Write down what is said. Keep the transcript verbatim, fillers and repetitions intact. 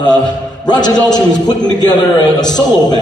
Uh, Roger Daltrey was putting together a, a solo band.